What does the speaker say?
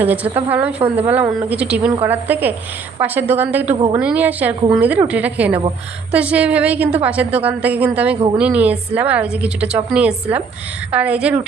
গেছিলো। তো ভাবলাম সন্ধ্যেবেলা অন্য কিছু টিফিন করার থেকে পাশের দোকান থেকে একটু ঘুগনি নিয়ে আসি, আর ঘুগনি দিয়ে রুটিটা খেয়ে নেবো। তো সেই ভেবেই কিন্তু পাশের দোকান থেকে কিন্তু আমি ঘুগনি নিয়ে এসেছিলাম, আর ওই যে কিছুটা চপ নিয়ে এসেছিলাম, আর এই যে রুটি।